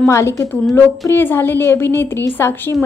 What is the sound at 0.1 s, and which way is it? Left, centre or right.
A woman's voice, left.